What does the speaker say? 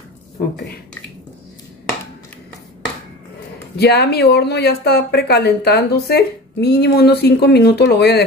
Ok. Ya mi horno ya está precalentándose. Mínimo unos 5 minutos lo voy a dejar.